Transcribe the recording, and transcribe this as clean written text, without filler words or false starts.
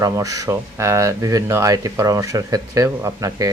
পরামর্শ, বিভিন্ন IT পরামর্শের ক্ষেত্রেও আপনাকে।